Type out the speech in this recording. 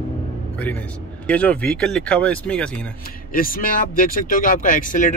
Very nice. ये जो vehicle लिखा हुआ है इसमें क्या सीन है? इसमें आप देख सकते हो कि आपका एक्सेलरेटर।